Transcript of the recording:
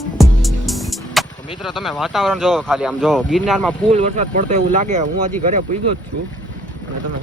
તો મિત્રો, તમે વાતાવરણ જોવો ખાલી, આમ જો ગિરનારમાં ફૂલ વરસાદ પડતો એવું લાગે. હું હજી ઘરે પૂગ્યો જ છું અને તમે.